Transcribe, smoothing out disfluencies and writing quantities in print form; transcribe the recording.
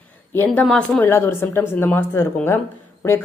எந்த மாதமும் இல்லாத ஒரு சிம்டம்ஸ் இந்த மாதத்தில் இருக்குங்க. உடைய.